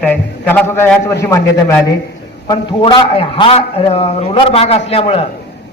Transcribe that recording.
आहे, त्याला सुद्धा याच वर्षी मान्यता मिळाली. पण थोडा हा रुरल भाग असल्यामुळं.